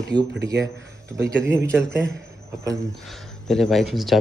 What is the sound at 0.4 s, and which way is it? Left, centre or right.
Speech, right.